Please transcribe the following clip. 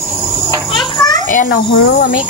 এয়া নহৰু আমি।